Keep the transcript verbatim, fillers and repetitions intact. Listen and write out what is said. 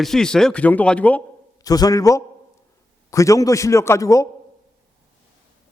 수 있어요? 그 정도 가지고? 조선일보? 그 정도 실력 가지고?